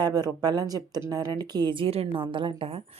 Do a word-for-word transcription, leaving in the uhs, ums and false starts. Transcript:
యాభై రూపాయలు అని చెప్తున్నారండి. కేజీ రెండు వందలంట.